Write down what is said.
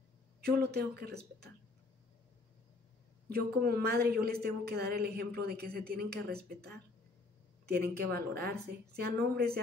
Yo lo tengo que respetar. Yo como madre, yo les tengo que dar el ejemplo de que se tienen que respetar, tienen que valorarse, sean hombres, sean